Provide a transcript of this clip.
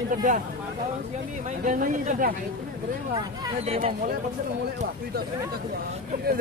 Jangan main.